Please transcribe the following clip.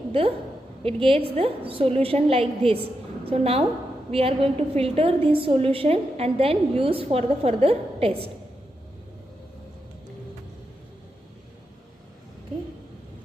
It gets the solution like this. So now we are going to filter this solution and then use for the further test. Okay.